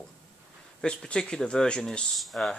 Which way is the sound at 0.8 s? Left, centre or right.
Centre.